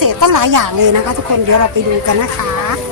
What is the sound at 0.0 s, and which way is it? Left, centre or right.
A woman's voice, right.